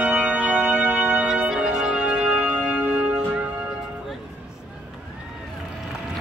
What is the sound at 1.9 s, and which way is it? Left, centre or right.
Organ, right.